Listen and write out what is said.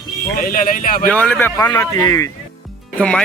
લઈ લે, લઈ લે. જો ઓલી બે પનોતી એવી તો.